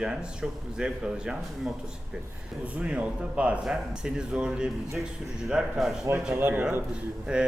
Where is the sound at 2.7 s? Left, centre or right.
Centre.